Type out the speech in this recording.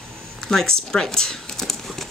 Like Sprite.